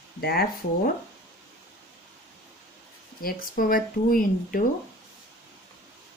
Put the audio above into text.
Therefore x power 2 into